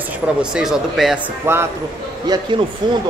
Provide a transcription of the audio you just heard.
Para vocês, ó, do PS4. E aqui no fundo,